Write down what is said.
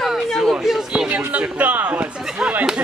Именно там.